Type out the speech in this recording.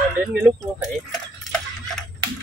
Đến cái lúc nó phải.